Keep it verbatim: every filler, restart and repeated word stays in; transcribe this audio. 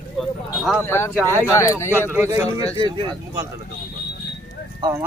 हाँ, बच्चा।